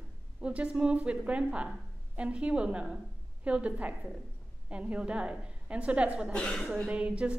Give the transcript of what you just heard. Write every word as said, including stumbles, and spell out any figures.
We'll just move with Grandpa, and he will know. He'll detect it, and he'll die. And so that's what happened. So they just